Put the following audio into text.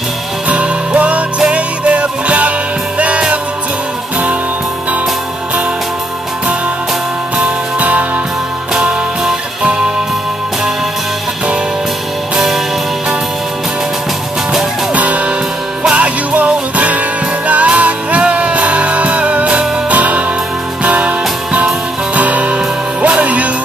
One day there'll be nothing left to do. Why you wanna be like her? What are you?